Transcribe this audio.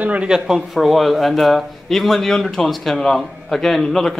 Didn't really get punk for a while, and even when the Undertones came along, again, another.